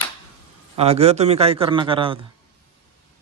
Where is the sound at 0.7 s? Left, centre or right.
Centre.